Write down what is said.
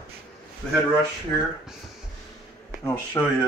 The Headrush here, and I'll show you.